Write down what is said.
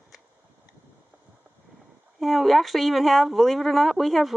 And we actually even have, believe it or not, we have